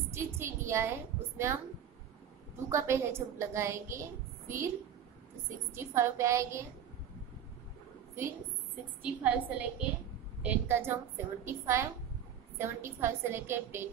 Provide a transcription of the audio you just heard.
63 दिया है, उसमें हम 2 का पहले जंप लगाएंगे, फिर 65 पे आएंगे, फिर 65 से लेके 10 का जंप 75, 75 से लेके 10।